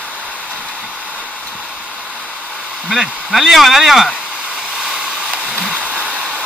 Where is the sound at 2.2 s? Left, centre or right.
Left.